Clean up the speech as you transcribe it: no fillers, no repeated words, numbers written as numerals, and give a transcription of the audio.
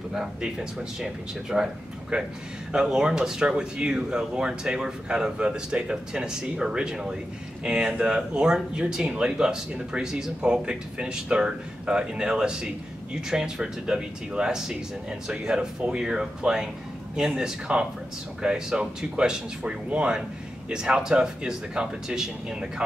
Now. Defense wins championships, right? Okay. Lauren, let's start with you. Lauren Taylor out of the state of Tennessee originally. And Lauren, your team, Lady Buffs, in the preseason poll picked to finish third in the LSC. You transferred to WT last season, and so you had a full year of playing in this conference, okay? So two questions for you. One is, how tough is the competition in the